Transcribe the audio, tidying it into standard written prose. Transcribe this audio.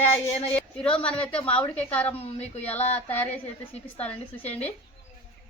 ఈరోజు మనమైతే మామిడికాయ కారం మీకు ఎలా తయారు చేసి అయితే చూపిస్తానండి, చూసేయండి.